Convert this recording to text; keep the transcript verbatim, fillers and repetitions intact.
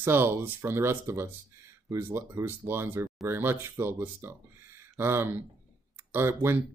Themselves from the rest of us, whose, whose lawns are very much filled with snow. Um, uh, when